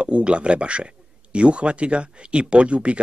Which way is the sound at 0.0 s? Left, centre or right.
Right.